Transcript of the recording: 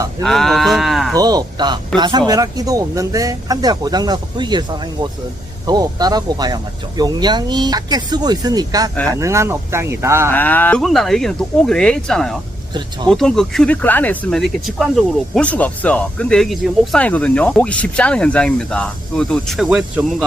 이런 곳은 더 없다. 그렇죠. 나상 변압기도 없는데 한 대가 고장나서 V결선한 곳은 더 없다라고 봐야 맞죠. 용량이 작게 쓰고 있으니까 가능한 업장이다. 아, 더군다나 여기는 또 옥외에 있잖아요. 그렇죠. 보통 그 cubicle 안에 있으면 이렇게 직관적으로 볼 수가 없어. 근데 여기 지금 옥상이거든요. 보기 쉽지 않은 현장입니다. 그리고 또 최고의 전문가.